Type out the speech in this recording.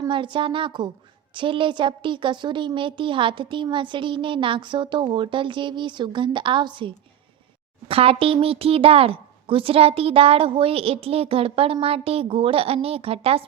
મરચાં નાખો. છેલ્લે ચપટી કસૂરી મેથી હાથથી મસળીને નાખશો તો હોટલ જેવી સુગંધ આવશે. ખાટી મીઠી દાળ. ગુજરાતી દાળ હોય એટલે ઘડપણ માટે ગોળ અને ખટાશ.